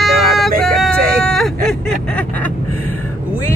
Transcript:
Know how to make a tape. We